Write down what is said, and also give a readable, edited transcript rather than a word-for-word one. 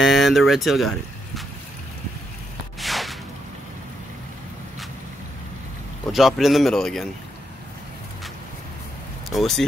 And the Redtail got it. We'll drop it in the middle again. And we'll see